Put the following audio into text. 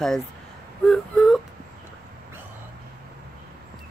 Because whoop, whoop.